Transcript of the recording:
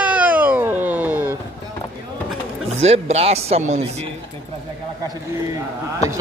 Zebraça, mano. Tem que trazer aquela caixa de... Tem que